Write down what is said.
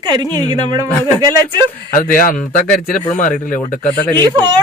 കരിഞ്ഞിരിക്കും നമ്മുടെ മുഖമൊക്കെ അല്ലേ അച്ചു? അത് ദേ അന്നത്തെ കരിച്ചിൽ എപ്പോഴും മാറിയിട്ടില്ല, ഒടുക്കത്തെ കരി. ഈ ഫോൺ.